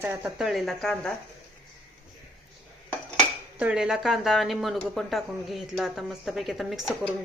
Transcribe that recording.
आता तळलेला कांदा आणि मनुकं पण टाकून घेतला. आता मस्तपैकी आता मिक्स करून.